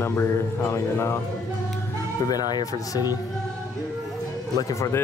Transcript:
Number, I don't even know. We've been out here for the city looking for this.